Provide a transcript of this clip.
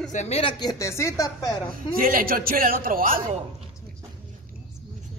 Se mira quietecita, pero... Sí, le echó chile al otro vaso.